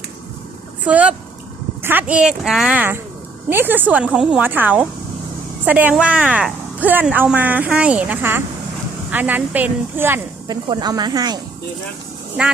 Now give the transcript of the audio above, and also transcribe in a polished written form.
ฟึบ คัดอีก นี่คือส่วนของหัวเถา แสดงว่าเพื่อนเอามาให้นะคะ อันนั้นเป็นเพื่อนเป็นคนเอามาให้